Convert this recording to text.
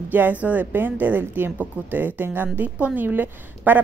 Ya eso depende del tiempo que ustedes tengan disponible para